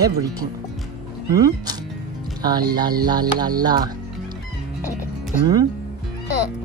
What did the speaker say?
Everything. Hmm? Ah la la la la. Hmm?